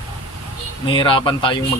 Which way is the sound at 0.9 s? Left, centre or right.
Centre.